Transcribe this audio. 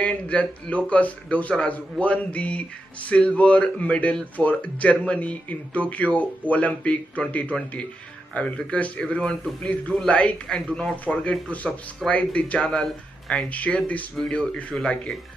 That Lukas Dauser has won the silver medal for Germany in Tokyo Olympic 2020. I will request everyone to please do like and do not forget to subscribe the channel and share this video if you like it.